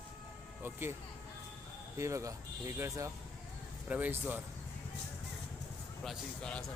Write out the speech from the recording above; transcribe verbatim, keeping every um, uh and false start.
Okay, हे बघा, हे इकडचा प्रवेशद्वार प्राचीन काळाचा.